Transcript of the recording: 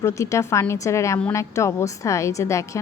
প্রতিটা ফার্নিচারের এমন একটা অবস্থা, এই যে দেখেন।